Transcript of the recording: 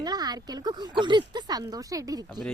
നിങ്ങൾ ആർക്കെങ്കിലും കൊടുത്ത് സന്തോഷമായിട്ടിരിക്കും.